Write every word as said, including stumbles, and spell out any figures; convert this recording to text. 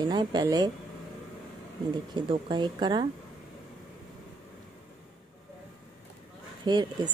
लेना है। पहले ये देखिए दो का एक करा, फिर इस।